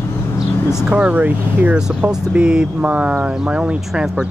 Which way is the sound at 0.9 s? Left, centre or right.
Right.